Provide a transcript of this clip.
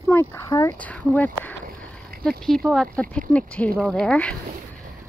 My cart with the people at the picnic table there.